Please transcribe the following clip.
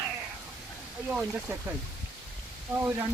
അയ്യോ, എന്റെ സ്റ്റക്കായി. ഓ.